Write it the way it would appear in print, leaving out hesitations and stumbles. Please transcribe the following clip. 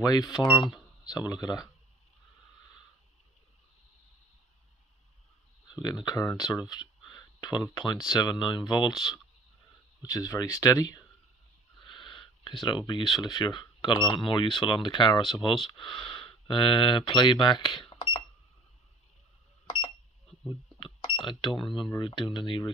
Waveform, let's have a look at that. So we're getting a current sort of 12.79 volts, which is very steady. Okay, so that would be useful if you've got it on, more useful on the car, I suppose. Playback. I don't remember it doing any.